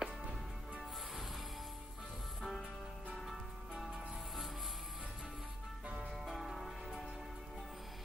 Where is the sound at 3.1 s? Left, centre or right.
Centre.